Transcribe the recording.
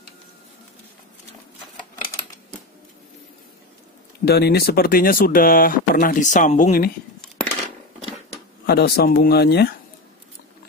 Dan ini sepertinya sudah pernah disambung ini. Ada sambungannya.